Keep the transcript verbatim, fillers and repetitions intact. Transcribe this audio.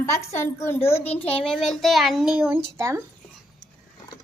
Box అనుకుండు, దీంట్లో ఏమేమి వెళ్తాయి అన్నీ ఉంచుతాం.